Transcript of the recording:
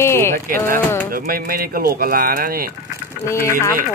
ดูแพ็กเกจนะเดี๋ยวไม่ได้กะโหลกกะลานะนี่ นี่ครับ